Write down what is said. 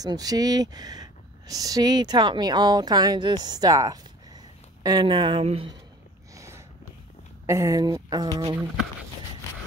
And she taught me all kinds of stuff. And.